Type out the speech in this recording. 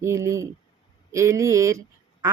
এলিয়ের।